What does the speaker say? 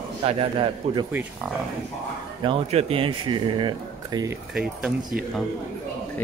大家在布置会场，然后这边是可以登记啊，可以。